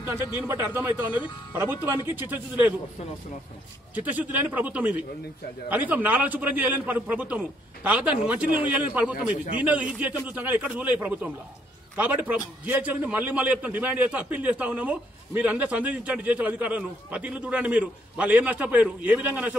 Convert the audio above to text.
అంటే దీన్ని బట్టి అర్థమవుతా ఉన్నది ప్రభుత్వానికి చిత్తశుద్ధి లేదు, చిత్తశుద్ధి లేని ప్రభుత్వం ఇది. కనీసం నాళాలు శుభ్రం చేయలేని ప్రభుత్వము, తాగదాన్ని మంచినీళ్ళు చేయలేని ప్రభుత్వం ఇది. దీన్ని ఈ జిహెచ్ఎం చూస్తాం కానీ ఎక్కడ చూడలే ఈ ప్రభుత్వంలో. కాబట్టి జిహెచ్ఎంని మళ్ళీ మళ్ళీ చెప్తాం, డిమాండ్ చేస్తూ అప్పీల్ చేస్తా ఉన్నాము. మీరు అందరూ సందర్శించండి జిహెచ్ఎం అధికారులను, ప్రతి ఇల్లు చూడండి మీరు, వాళ్ళు ఏం నష్టపోయారు, ఏ విధంగా నష్టపోయారు.